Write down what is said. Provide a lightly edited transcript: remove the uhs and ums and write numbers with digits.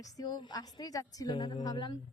ও আসতেই যাচ্ছিল না, তো ভাবলাম।